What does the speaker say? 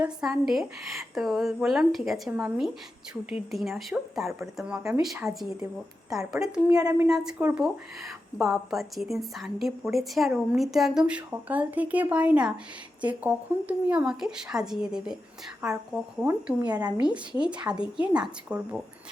Sunday, তো বললাম ঠিক আছে মাম্মি, ছুটির দিন আসুক, তারপরে তোমাকে আমি সাজিয়ে দেবো, তারপরে তুমি আর আমি নাচ করব। বাবা, যেদিন সানডে পড়েছে আর অমনি তো একদম সকাল থেকে বায়না যে কখন তুমি আমাকে সাজিয়ে দেবে আর কখন তুমি আর আমি সেই ছাদে গিয়ে নাচ করব।